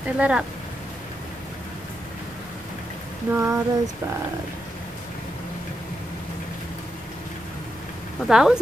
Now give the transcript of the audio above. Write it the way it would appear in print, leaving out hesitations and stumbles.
It let up. Not as bad. Well, that was